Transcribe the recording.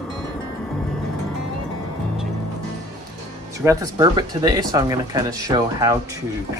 So we got this burbot today, so I'm going to kind of show how to